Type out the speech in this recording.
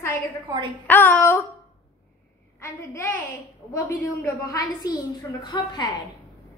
Is recording. Hello! And today we'll be doing the behind the scenes from the Cuphead.